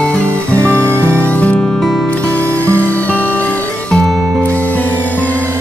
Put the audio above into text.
(no speech)